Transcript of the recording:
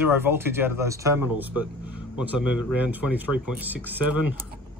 Zero voltage out of those terminals, but once I move it around, 23.67.